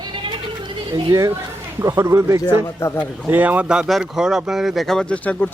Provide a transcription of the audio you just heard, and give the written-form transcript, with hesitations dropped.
এই যে ঘরগুলো দেখছেন, এই আমার দাদার ঘর, আপনাদের দেখাবার চেষ্টা করছি।